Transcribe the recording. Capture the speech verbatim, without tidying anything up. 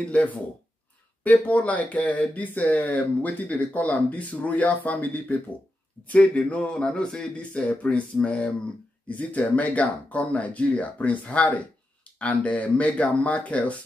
Level. People like uh, this, um, what did they call them? This royal family people. Say they know, I know say this uh, Prince, um, is it uh, Meghan, come Nigeria, Prince Harry and uh, Meghan Markle.